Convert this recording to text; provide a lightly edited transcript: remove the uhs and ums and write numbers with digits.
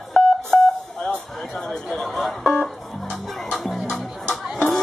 I answered it, I don't know if you did it.